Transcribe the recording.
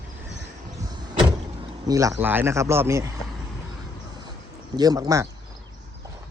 มีหลากหลายนะครับ รอบนี้ เยอะมากๆ